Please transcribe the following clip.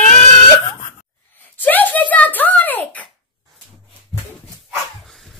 Jake is a tonic!